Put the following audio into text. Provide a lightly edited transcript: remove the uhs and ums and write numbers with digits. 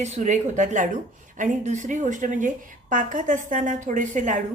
सुरेख होतात लाडू. आणि दुसरी गोष्ट म्हणजे पाकात असताना थोडेसे लाडू.